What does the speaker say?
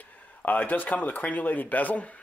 It does come with a crenulated bezel.